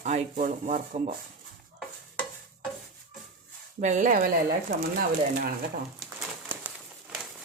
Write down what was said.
ആയിക്കോളും വറുക്കുമ്പോൾ. വെള്ള അവലല്ല, ചുമന്ന അവല തന്നെ വേണം കേട്ടോ.